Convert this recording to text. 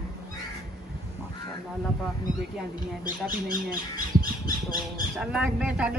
माशाअल्लाह, अल्लाह पाक ने बेटियां दी हैं, बेटा भी नहीं है तो। अल्लाह बेटा।